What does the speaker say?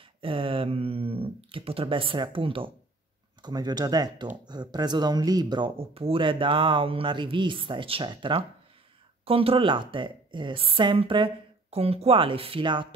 che potrebbe essere appunto, come vi ho già detto, preso da un libro oppure da una rivista, eccetera, controllate sempre con quale filato.